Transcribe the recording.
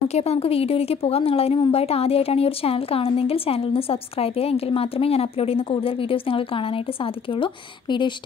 Okay, അപ്പോൾ നമുക്ക് വീഡിയോയിലേക്ക് പോകാം. നിങ്ങളതിന് മുമ്പായിട്ട് ആദ്യമായിട്ടാണ് ഈ ഒരു ചാനൽ കാണുന്നതെങ്കിൽ ചാനൽ ഒന്ന് സബ്സ്ക്രൈബ് ചെയ്യുക. എങ്കിൽ മാത്രമേ ഞാൻ അപ്ലോഡ് ചെയ്യുന്ന കൂടുതൽ വീഡിയോസ് നിങ്ങൾക്ക് കാണാനായിട്ട് സാധിക്കുകയുള്ളൂ. വീഡിയോ.